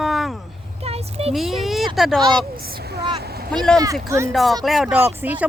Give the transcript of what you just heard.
อง Guys, make มีแต่ดอก มันเริ่มสิขึ้นดอกแล้วดอกสีชม